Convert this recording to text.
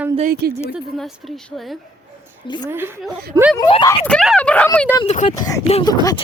Там деякі діти до нас прийшли. Вона відкрила браму, йдемо до хати. Йдемо до хати.